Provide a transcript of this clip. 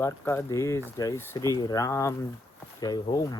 દ્વારકાધીશ, જય શ્રી રામ, જય હો.